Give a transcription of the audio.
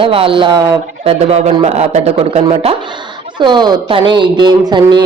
వాళ్ళ పెద్ద బాబు పెద్ద కొడుకు అనమాట. సో తనే ఈ గేమ్స్ అన్ని.